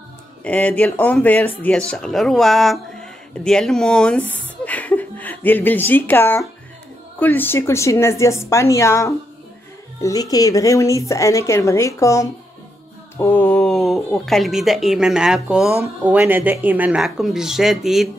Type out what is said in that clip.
ديال اونفيرس، ديال شارلروا، ديال مونس، ديال بلجيكا، كلشي كلشي الناس ديال اسبانيا اللي كيبغيوني أنا كنبغيكم، وقلبي دائما معكم وأنا دائما معكم بالجديد.